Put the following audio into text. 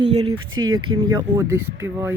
Ялівці, яким я оди співаю.